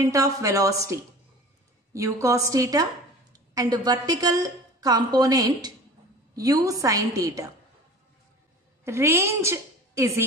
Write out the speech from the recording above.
Of velocity u cos theta and vertical component u sin theta. Range is